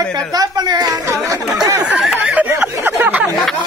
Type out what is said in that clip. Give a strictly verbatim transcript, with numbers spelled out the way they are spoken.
పెద్ద పని.